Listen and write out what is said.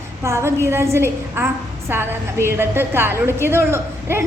പാവം ഗീതാഞ്ജലി ആ സാധാരണ വീടിട്ട് കാലുളുക്കിയതേ ഉള്ളൂ.